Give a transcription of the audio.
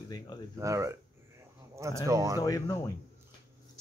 All right. Let's go on. No way of knowing.